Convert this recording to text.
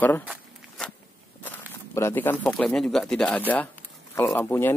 Berarti kan fog lampnya juga tidak ada. Kalau lampunya.